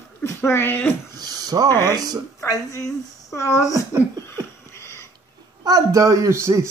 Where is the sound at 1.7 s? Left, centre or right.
Left.